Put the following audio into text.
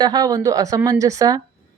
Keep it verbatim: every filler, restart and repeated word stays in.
ಒಂದು ಅಸಮಂಜಸ.